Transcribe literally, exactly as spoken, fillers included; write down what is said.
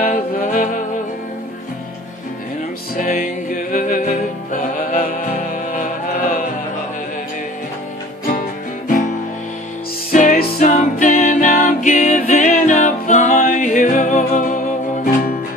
I love, and I'm saying goodbye. Say something, I'm giving up on you.